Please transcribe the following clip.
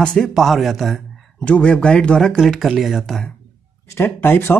से बाहर हो जाता है, जो वेवगाइड द्वारा कलेक्ट कर लिया जाता है। Next है टाइप्स ऑफ।